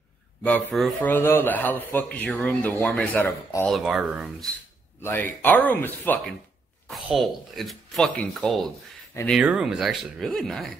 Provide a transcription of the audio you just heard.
But for real, for real though, like, how the fuck is your room the warmest out of all of our rooms? Like, our room is fucking cold. It's fucking cold. And then your room is actually really nice.